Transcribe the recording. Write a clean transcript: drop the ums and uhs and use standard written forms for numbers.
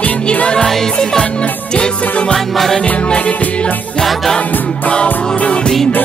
ඉවරයි සිතන්න ජේසුතුමන් මරණින් නැගිටලා යතම් පවුරු බිඳ.